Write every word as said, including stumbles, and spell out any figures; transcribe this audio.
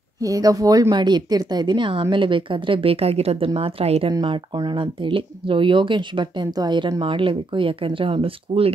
ಈಗ ಫೋಲ್ಡ್ ಮಾಡಿ ಎತ್ತಿಡ್ತಾ ಇದ್ದೀನಿ. ಆಮೇಲೆ ಬೇಕಾದರೆ ಬೇಕಾಗಿರೋದನ್ನು ಮಾತ್ರ ಐರನ್ ಮಾಡ್ಕೊಳ್ಳೋಣ ಅಂತೇಳಿ. ಸೊ ಯೋಗೇಶ್ ಬಟ್ಟೆ ಅಂತೂ ಐರನ್ ಮಾಡಲೇಬೇಕು, ಯಾಕಂದರೆ ಅವನು ಸ್ಕೂಲ್ಗೆ.